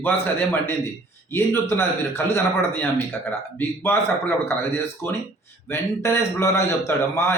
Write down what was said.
Boss అదే మండింది. ఏం చూస్తున్నారు మీరు, కళ్ళు కనపడుతున్నాయా మీకు అక్కడ? బిగ్ బాస్ అప్పటికప్పుడు కలగజేసుకొని వెంటనే ఫ్లోరాకు చెప్తాడు, అమ్మా.